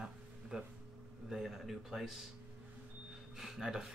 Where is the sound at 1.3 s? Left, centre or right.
Centre.